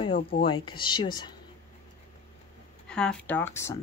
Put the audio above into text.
Oh boy, because she was half dachshund.